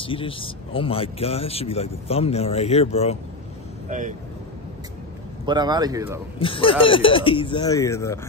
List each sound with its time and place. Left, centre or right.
0.0 s speech: centre
3.9 s speech: right
5.4 s speech: centre
6.4 s speech: centre